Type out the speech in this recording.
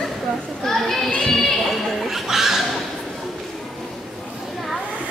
Cross the table to see folder.